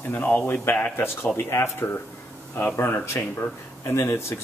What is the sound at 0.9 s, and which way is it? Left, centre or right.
Speech, left.